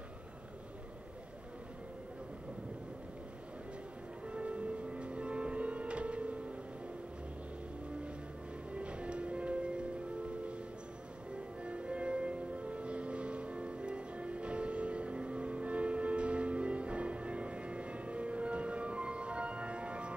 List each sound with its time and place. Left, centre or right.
4.3 s music: right
8.7 s music: right
11.6 s music: right